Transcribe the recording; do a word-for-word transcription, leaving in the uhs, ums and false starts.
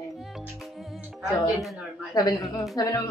So, Hindi na normal. Sabi ng, mm, sabi ng.